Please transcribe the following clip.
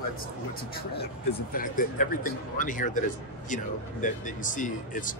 What's a trip is the fact that everything on here that is, you know, that you see, it's